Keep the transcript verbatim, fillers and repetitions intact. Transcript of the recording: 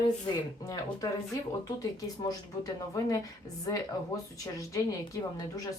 Терези. Е, У Терезів отут якісь можуть бути новини з госучреждення, які вам не дуже.